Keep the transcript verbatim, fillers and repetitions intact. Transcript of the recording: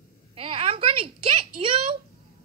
And I'm gonna get you!